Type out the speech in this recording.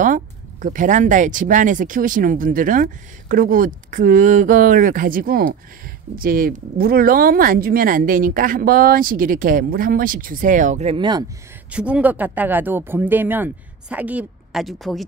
그 베란다 집안에서 키우시는 분들은. 그리고 그걸 가지고 이제 물을 너무 안 주면 안 되니까 한 번씩 이렇게 물 한 번씩 주세요. 그러면 죽은 것 같다가도 봄 되면 싹이 아주 거기.